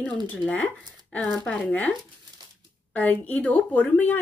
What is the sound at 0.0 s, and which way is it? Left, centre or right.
Speech, left.